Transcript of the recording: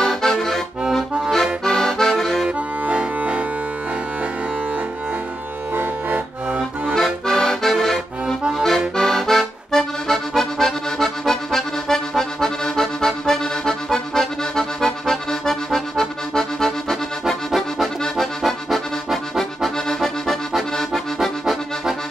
(no speech)